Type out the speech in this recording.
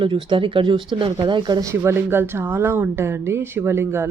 చూస్తారు. ఇక్కడ చూస్తున్నారు కదా, ఇక్కడ శివలింగాలు చాలా ఉంటాయండి. శివలింగాలు.